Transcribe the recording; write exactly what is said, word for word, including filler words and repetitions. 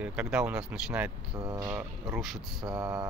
Когда у нас начинает э, рушиться.